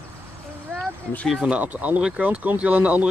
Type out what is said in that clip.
Misschien van de andere kant, komt hij al aan de andere